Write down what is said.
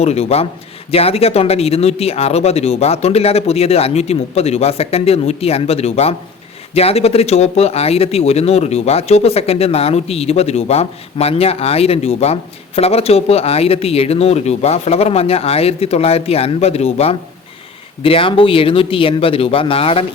രൂപ. ജാതിക തൊണ്ടൻ 260 രൂപ. തൊണ്ടില്ലാതെ പുതിയത് 530 രൂപ. സെക്കൻഡ് 150 രൂപ. ജാതിപത്രി ചുവപ്പ് 1100 രൂപ. ചുവപ്പ് സെക്കൻഡ് 420 രൂപ. മഞ്ഞ 1000 രൂപ. ഫ്ലവർ ചുവപ്പ് 1700 രൂപ. ഫ്ലവർ മഞ്ഞ 1950 രൂപ. ഗ്രാമ്പു 780 രൂപ. നാടൻ.